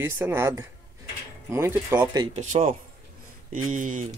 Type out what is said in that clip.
Nada. Muito top aí, pessoal. E